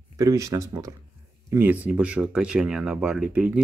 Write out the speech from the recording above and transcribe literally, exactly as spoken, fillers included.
Первичный осмотр. Имеется небольшое качание на барле передней.